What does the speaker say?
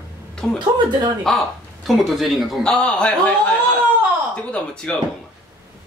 トム。トムって何？あ、トムとジェリーのトム。ああ、はいはいはいはい。ってことはもう違うわ、お前。